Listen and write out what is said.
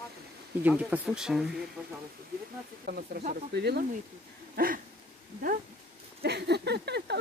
Идемте послушаем. Сама розповіла. Да?